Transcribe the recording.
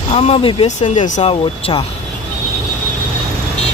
આમાં બી પેસેન્જર સાવ ઓછા.